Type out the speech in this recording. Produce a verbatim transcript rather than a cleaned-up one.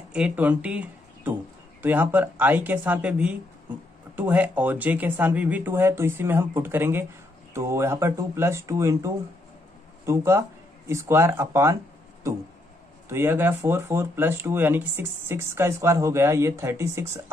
A twenty two. तो यहाँ पर आई के स्थान पे भी टू है और जे के स्थान पे भी टू है, तो इसी में हम पुट करेंगे। तो यहाँ पर two plus two into two का square upon two, तो यह गया four four plus two यानी कि सिक्स, सिक्स का स्क्वायर हो गया ये थर्टी सिक्स।